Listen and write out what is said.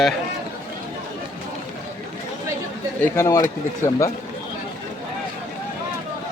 এইখানেও আরেকটি দেখছি আমরা।